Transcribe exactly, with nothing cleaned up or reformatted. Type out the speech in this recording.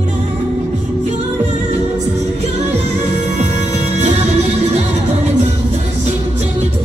Your lies, your lies.